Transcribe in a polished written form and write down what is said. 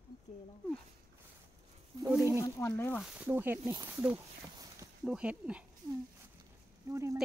มันเก๋แล้ว ดูดินี่ อ่อนๆเลยว่ะ ดูเห็ดนี่ ดูเห็ดนี่ ดูดิมัน